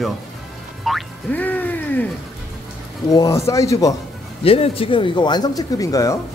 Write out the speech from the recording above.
와, 사이즈 봐. 얘는 지금 이거 완성체급인가요?